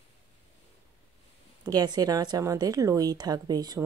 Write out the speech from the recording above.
গ্যাসের আঁচ আমাদের লোই থাকবে এই সময়।